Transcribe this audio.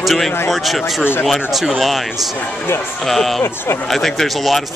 Doing courtship through one or two lines. I think there's a lot of